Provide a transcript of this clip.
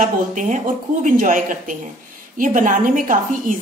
बोलते हैं और खूब इंजॉय करते हैं। ये बनाने में काफी इजी।